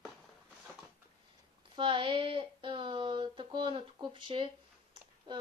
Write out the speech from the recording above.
Това е такова на купче.